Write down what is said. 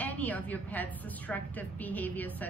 Any of your pet's destructive behavior, such